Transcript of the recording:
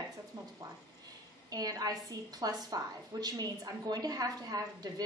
That's multiply. And I see plus 5, which means I'm going to have to have division.